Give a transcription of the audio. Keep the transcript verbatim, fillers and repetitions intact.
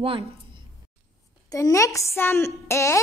one. The next sum is